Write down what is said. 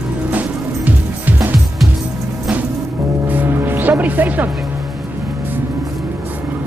Somebody say something.